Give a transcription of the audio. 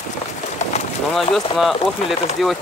Но на отмель это сделать